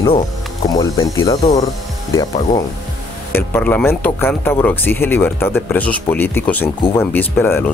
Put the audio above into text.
Como el ventilador de apagón. El Parlamento cántabro exige libertad de presos políticos en Cuba en víspera del